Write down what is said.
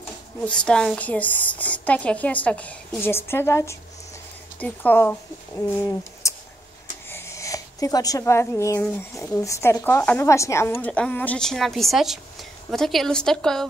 Mustang jest tak jak jest, tak idzie sprzedać. Tylko trzeba w nim lusterko. A no właśnie, a możecie napisać, bo takie lusterko.